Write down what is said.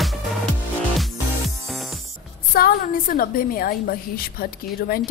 साल 1990 में आई महेश भट्ट की रोमांटिक।